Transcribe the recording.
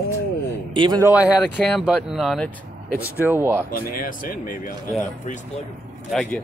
Even though I had a cam button on it, it still walked. On the ass end, maybe. On the freeze plug. I get.